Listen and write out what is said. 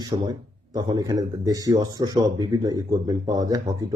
সময়, তখন এখানে দেশীয় অস্ত্র সহ বিভিন্ন ইকুইপমেন্ট পাওয়া যায়, হকি।